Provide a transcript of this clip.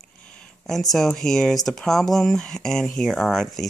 And so here's the problem, and here are the